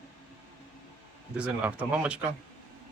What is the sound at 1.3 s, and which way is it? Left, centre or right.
Speech, centre.